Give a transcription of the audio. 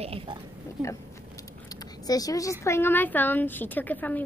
Ava. So she was just playing on my phone. She took it from me.